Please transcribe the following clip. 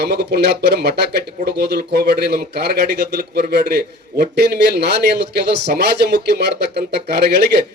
ನಮಗ ಪುಣ್ಯಾತ್ಮರ ಮಠ ಕಟ್ಟಿ ಕೊಡೋದಕ್ಕೆ ಹೋಗ್ಬೇಡ್ರಿ, ನಮ್ ಕಾರ್ ಗಾಡಿ ಗದ್ದಲಕ್ಕೆ ಬರ್ಬೇಡ್ರಿ. ಒಟ್ಟಿನ ಮೇಲೆ ನಾನೇನು ಕೇಳಿದ್ರೆ ಸಮಾಜಮುಖಿ ಮಾಡ್ತಕ್ಕಂಥ ಕಾರ್ಯಗಳಿಗೆ.